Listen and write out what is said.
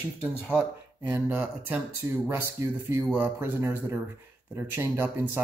Chieftain's hut and attempt to rescue the few prisoners that are chained up inside.